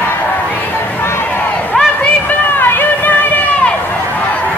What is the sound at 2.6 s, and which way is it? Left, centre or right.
Music, left.